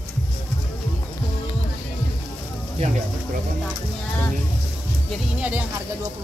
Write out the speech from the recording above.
Gitu. Yang di atas berapa? Jadi ini ada yang harga 20.